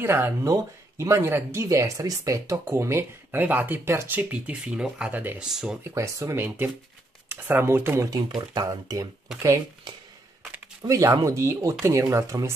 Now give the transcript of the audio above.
In maniera diversa rispetto a come l'avevate percepite fino ad adesso, e questo ovviamente sarà molto molto importante, ok? Vediamo di ottenere un altro messaggio.